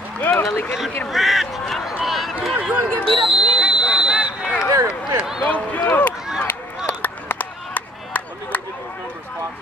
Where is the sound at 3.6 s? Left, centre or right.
Centre.